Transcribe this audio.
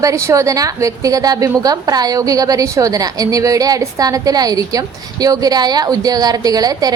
പരിശോധന, വ്യക്തിഗത അഭിമുഖം, പ്രായോഗിക പരിശോധന എന്നിവയുടെ അടിസ്ഥാനത്തിലായിരിക്കും യോഗ്യരായ ഉദ്യോഗാർത്ഥികളെ.